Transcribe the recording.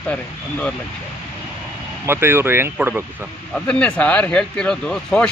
1.5 ಲಕ್ಷ. ಮತ್ತೆ ಇವರು ಹೆಂಗೆ ಕೊಡಬೇಕು ಸರ್? ಅದನ್ನೇ ಸಾರ್ ಹೇಳ್ತಿರೋದು.